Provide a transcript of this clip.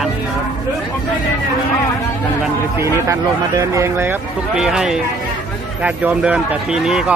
วันปีนี้ท่านลงมาเดินเองเลยครับ ทุกปีให้ ญาติโยมเดินแต่ปีนี้ก็